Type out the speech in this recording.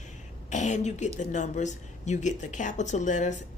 And you get the numbers, you get the capital letters.